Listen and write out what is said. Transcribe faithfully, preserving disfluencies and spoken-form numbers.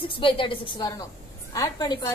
Six by thirty six வரணும். Add பண்ணி பாருங்க.